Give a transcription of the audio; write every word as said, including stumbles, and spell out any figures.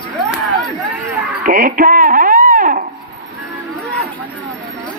కేక!